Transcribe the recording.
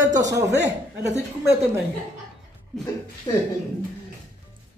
Então só ver, ainda tem que comer também.